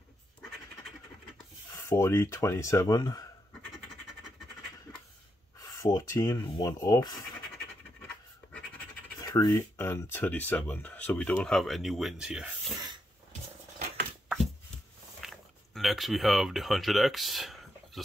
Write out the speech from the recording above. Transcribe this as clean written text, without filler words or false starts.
40, 27, 14, 1 off, 3 and 37. So we don't have any wins here. Next we have the 100X. It's a